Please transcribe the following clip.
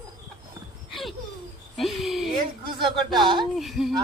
ఏం కూసోకుండా.